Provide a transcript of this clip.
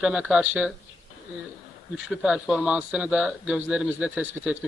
Depreme karşı güçlü performansını da gözlerimizle tespit etmiş.